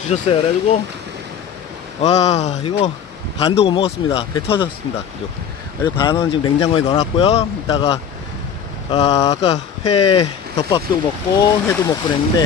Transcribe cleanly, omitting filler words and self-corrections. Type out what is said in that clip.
주셨어요. 그래가지고 와, 이거 반도 못 먹었습니다. 배 터졌습니다. 그죠? 그래서 반은 지금 냉장고에 넣어놨고요. 이따가 아까 회 덮밥도 먹고 회도 먹고 그랬는데.